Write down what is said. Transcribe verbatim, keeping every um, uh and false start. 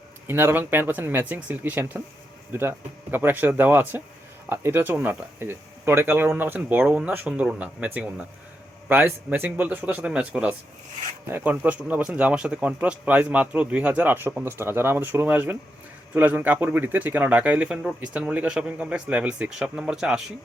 Inner এবং pant পাচ্ছেন matching silky শ্যান্টন, দুটা কাপড় একসাথে দেওয়া আছে। আর এটা হচ্ছে ওন্নাটা, এই যে টরে কালার ওন্না পাচ্ছেন, বড় ওন্না, সুন্দর ওন্না, ম্যাচিং ওন্না। প্রাইস ম্যাচিং বলতে সুতার সাথে ম্যাচ করা আছে। হ্যাঁ, কন্ট্রাস্ট ওন্না পাচ্ছেন জামার সাথে কন্ট্রাস্ট। প্রাইস মাত্র দুই হাজার আটশো পঞ্চাশ টাকা। যারা আমাদের শোরুমে আসবেন, চলে আসবেন কাপড় বিডিতে। ঠিকানা Dhaka elephant road, eastern Mallika shopping complex, level six, shop number হচ্ছে আশি।